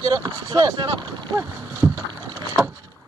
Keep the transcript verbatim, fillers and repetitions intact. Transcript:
Get up. Stand up. Stand up.